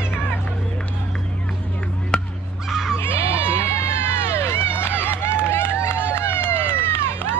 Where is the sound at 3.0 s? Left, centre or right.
Left.